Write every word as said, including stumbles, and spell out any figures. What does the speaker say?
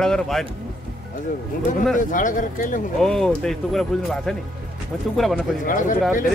गरेर भएन। हजुर, झगडा गरेर कहिले? हो, त्यही त्यो कुरा बुझ्नु भएको छ नि। म त्यो कुरा भन्न खोजेको, अरू कुराहरू।